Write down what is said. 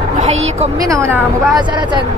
نحييكم من هنا مباشرة.